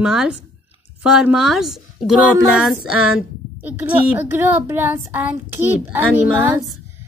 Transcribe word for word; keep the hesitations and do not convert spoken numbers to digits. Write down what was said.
Farmers grow Farmers plants and Grow, keep grow plants and keep keep animals. Animals.